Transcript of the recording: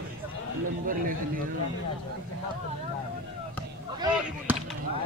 Number लिख लिया।